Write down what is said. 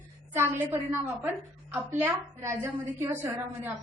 चांगले परिणाम आपण आपल्या राज्यामध्ये किंवा शहरामध्ये आपण.